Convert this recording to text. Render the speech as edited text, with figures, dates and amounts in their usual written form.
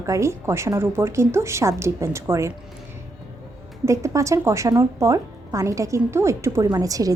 তরকারি কষানোর উপর কিন্তু স্বাদ ডিপেন্ড করে। দেখতে পাচ্ছেন কষানোর পর পানিটা কিন্তু একটু পরিমাণে ছেড়ে।